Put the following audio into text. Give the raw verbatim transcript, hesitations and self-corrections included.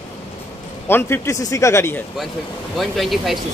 One fifty C C का गाड़ी है। One twenty five.